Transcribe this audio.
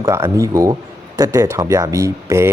ကအမြီးကိုတည့်တည့်ထောင်ပြပြီးဘဲ။